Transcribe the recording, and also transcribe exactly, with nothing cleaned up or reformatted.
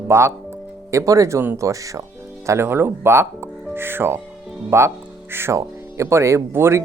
বাক, এরপরে জন্তস্য, তাহলে হলো বাক স, বাক স। এরপরে।